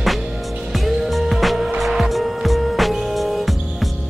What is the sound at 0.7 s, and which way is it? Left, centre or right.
Music, centre.